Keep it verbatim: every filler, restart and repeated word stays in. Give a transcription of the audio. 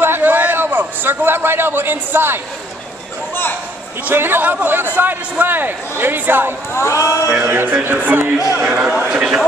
That right elbow. Circle that right elbow inside. He can't your elbow inside his leg. There you go. May I have your attention, please? May I have your attention?